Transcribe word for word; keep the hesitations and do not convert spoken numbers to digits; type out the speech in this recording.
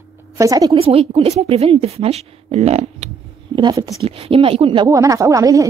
فساعتها يكون اسمه إيه؟ يكون اسمه preventive. معلش ال- ده في التسجيل. يا اما يكون لو هو منع في أول عملية.